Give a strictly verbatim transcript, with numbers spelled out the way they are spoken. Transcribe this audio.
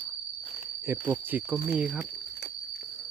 เห็ดปวกจิกก็มีครับ